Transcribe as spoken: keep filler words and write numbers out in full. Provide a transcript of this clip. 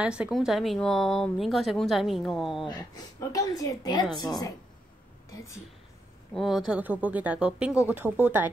食公仔麵喎，唔應該食公仔麵嘅喎。我今次係第一次食，第一次。我睇個肚煲幾大個，邊個個肚煲大？